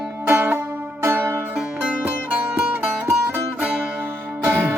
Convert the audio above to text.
(no speech)